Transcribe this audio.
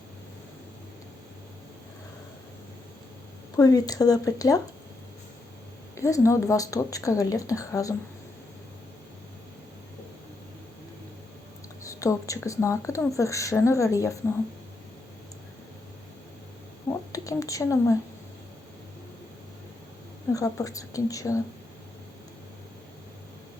Повітряна петля і знову два стовпчика рельєфних разом. Стовпчик з накидом в вершину рельєфного. От таким чином ми рапорт закінчили.